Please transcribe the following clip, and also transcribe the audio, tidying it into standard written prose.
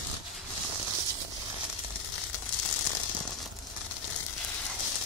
(no speech)